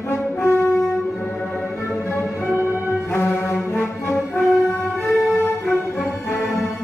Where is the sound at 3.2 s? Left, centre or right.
Left.